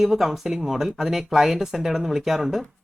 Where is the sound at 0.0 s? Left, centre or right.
Centre.